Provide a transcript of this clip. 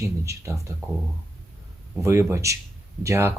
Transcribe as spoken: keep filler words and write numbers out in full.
Не читав такого. Вибач, дякую.